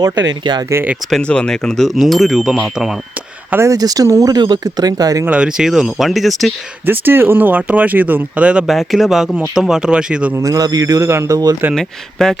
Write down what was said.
Total എനിക്ക് ആകെ expense വന്നേക്കുന്നത് 100 രൂപ മാത്രമാണ്. അതായത് ജസ്റ്റ് 100 രൂപയ്ക്ക് ഇത്രയും കാര്യങ്ങൾ അവർ ചെയ്തു തന്നു. വണ്ടി ജസ്റ്റ് ഒന്ന് വാട്ടർ വാഷ് ചെയ്ത് തന്നു. അതായത് ആ ബാക്കിലെ ഭാഗം മൊത്തം വാട്ടർ വാഷ് ചെയ്ത് തന്നു. നിങ്ങൾ ആ വീഡിയോയിൽ കണ്ടതുപോലെ തന്നെ ബാക്കിൽ.